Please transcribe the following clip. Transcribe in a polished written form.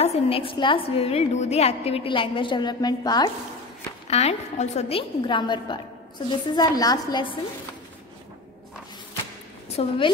In next class we will do the activity language development part and also the grammar part. So this is our last lesson. So we will